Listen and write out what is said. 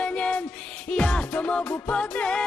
Ja to mogu podneti.